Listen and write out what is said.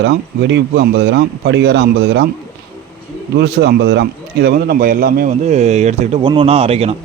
Gram, வெடியுப்பு 50 gram, படிகாரம் 50 gram, துருசு 50 gram. இதை வந்து நம்ம எல்லாமே வந்து எடுத்துக்கிட்டு ஒன்று ஒன்றா அரைக்கணும்.